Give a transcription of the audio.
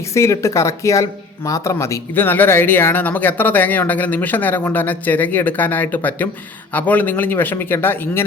മിക്സിയിലിട്ട് കറക്കിയാൽ മാത്രം മതി. ഇത് നല്ലൊരു ഐഡിയ ആണ്. നമുക്ക് എത്ര തേങ്ങയുണ്ടെങ്കിലും നിമിഷ നേരം കൊണ്ട് തന്നെ ചിരകിയെടുക്കാനായിട്ട് പറ്റും. അപ്പോൾ നിങ്ങളിനി വിഷമിക്കേണ്ട. ഇങ്ങനെ.